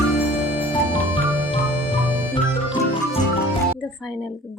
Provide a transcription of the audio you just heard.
ఇంకా ఫైనల్గా.